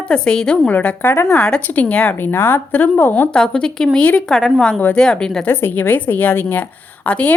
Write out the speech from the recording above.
செய்து உங்களோட கடனை அடைச்சிட்டிங்க அப்படின்னா திரும்பவும் தகுதிக்கு மீறி கடன் வாங்குவது அப்படின்றத செய்யவே செய்யாதீங்க. அதே.